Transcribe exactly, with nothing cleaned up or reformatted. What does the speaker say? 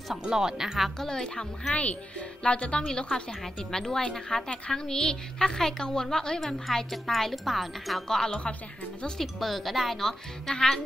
สองหลอดนะคะ ก็เลยทำให้เราจะต้องมีลดความเสียหายติดมาด้วยนะคะ แต่ครั้งนี้ถ้าใครกังวลว่าเอ้ยแวมไพร์จะตายหรือเปล่านะคะ ก็เอาลดความเสียหายมาสักสิบเปอร์ก็ได้เนาะนะคะ